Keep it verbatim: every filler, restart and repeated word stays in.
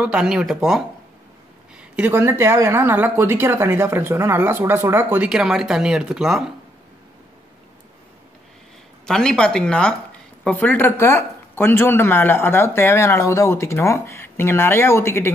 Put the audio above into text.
தண்ணி விட்டுப்போம். இதுக்கு வந்து தேவையான நல்லா கொதிக்கிற தண்ணி தான் ஃப்ரெண்ட்ஸ் வேணும். நல்லா சுட சுட கொதிக்கிற மாதிரி தண்ணி எடுத்துக்கலாம். தண்ணி பார்த்தீங்கன்னா இப்போ ஃபில்டருக்கு கொஞ்சோண்டு மேலே, அதாவது தேவையான அளவு தான் ஊற்றிக்கணும். நீங்கள் நிறையா ஊற்றிக்கிட்டீங்க.